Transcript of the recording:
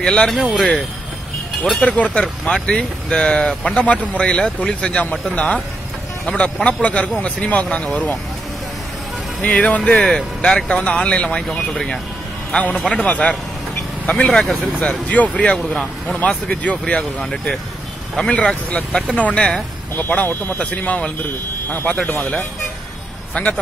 எல்லாருமே ஒருத்தருக்கு ஒருத்தர் மாற்றி இந்த பண்டமாற்று முறையில் தொழில் செஞ்சால் மட்டும்தான் நம்மளோட பணப்புழக்கம் இருக்கும். உங்கள் சினிமாவுக்கு நாங்கள் வருவோம். நீங்கள் இதை வந்து டைரெக்டாக வந்து ஆன்லைனில் வாங்கிக்கோங்கன்னு சொல்கிறீங்க. நாங்கள் ஒன்று பண்ணட்டுமா சார்? தமிழ் ராக்கர்ஸ் இருக்கு சார், ஜியோ ஃப்ரீயாக கொடுக்குறான். 3 மாதத்துக்கு ஜியோ ஃப்ரீயாக கொடுக்குறான் நெட்டு. தமிழ் ராக்கர்ஸில் தட்டுன உடனே உங்கள் படம் ஒட்டுமொத்த சினிமாவும் வந்துருது. நாங்கள் பார்த்துட்டுமா? அதில் சங்கத்தை.